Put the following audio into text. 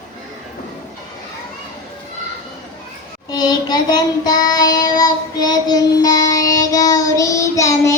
ఏకదంతాయ వక్రతుండాయ గౌరీతనయ.